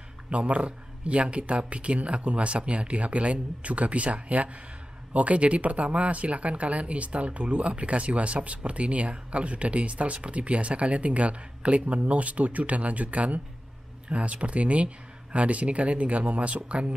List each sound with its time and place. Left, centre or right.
0.3 s speech: right